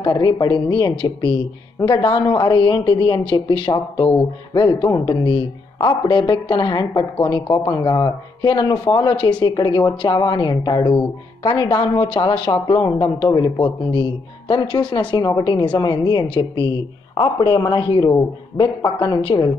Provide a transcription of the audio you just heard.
Curry పడింది అని చెప్పి. ఇంకా డాను అరే ఏంటిది అని చెప్పి షాక్తో వెళ్తూ ఉంటుంది. అప్పుడే బెక్ తన హ్యాండ్ పట్టుకొని కోపంగా హే నన్ను ఫాలో చేసి ఇక్కడికి వచ్చావా అని అంటాడు. కానీ డాన్హో చాలా షాక్లో ఉండడంతో వెళ్ళిపోతుంది. తను చూసిన సీన్ ఒకటి నిజమైంది అని చెప్పి. అప్పుడే మన హీరో బెక్ పక్క నుంచి వెళ్తూ.